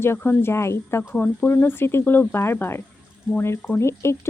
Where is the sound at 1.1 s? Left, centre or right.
Left.